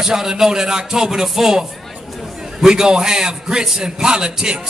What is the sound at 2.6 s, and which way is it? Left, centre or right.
A man's voice, centre.